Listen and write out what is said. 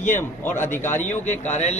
और अधिकारियों के कार्यालय।